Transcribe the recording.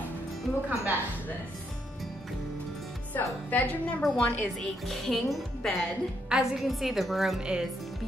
We will come back to this. So bedroom number 1 is a king bed. As you can see, the room is